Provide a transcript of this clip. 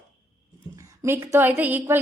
మీతో అయితే ఈక్వల్.